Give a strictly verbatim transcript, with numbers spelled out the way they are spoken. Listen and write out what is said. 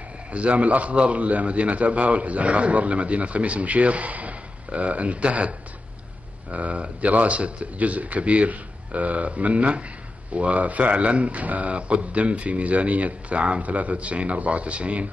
الحزام الأخضر لمدينة أبها والحزام الأخضر لمدينة خميس مشيط انتهت دراسة جزء كبير منه، وفعلا قدم في ميزانية عام ثلاثة وتسعين أربعة وتسعين.